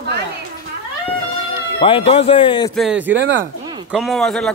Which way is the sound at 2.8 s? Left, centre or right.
Centre.